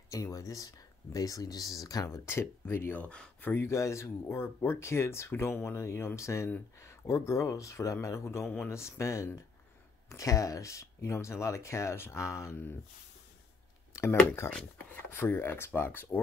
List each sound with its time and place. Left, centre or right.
0.1 s speech: left
2.0 s speech: left
3.0 s speech: centre
3.4 s speech: left
15.1 s speech: left